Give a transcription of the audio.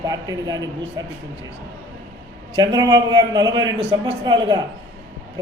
పార్టీని కానీ భూస్థాపితం చేశారు. చంద్రబాబు గారు 42 సంవత్సరాలుగా.